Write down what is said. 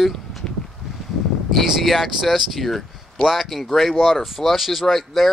Easy access to your black and gray water flushes right there.